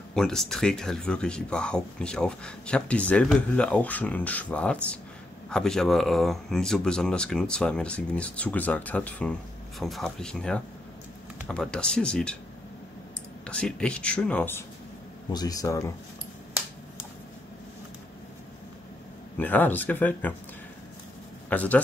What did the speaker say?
Und es trägt halt wirklich überhaupt nicht auf. Ich habe dieselbe Hülle auch schon in Schwarz, habe ich aber nie so besonders genutzt, weil mir das irgendwie nicht so zugesagt hat vom farblichen her. Aber das hier sieht echt schön aus, muss ich sagen. Ja, das gefällt mir. Also das